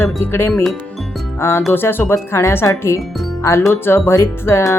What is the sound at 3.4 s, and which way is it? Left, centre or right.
Speech, left.